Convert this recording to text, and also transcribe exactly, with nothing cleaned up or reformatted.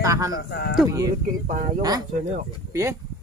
Tahan. Tuh. Piye? Hah? Piye?